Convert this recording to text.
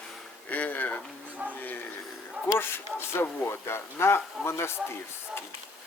Кожзавода на Монастирській.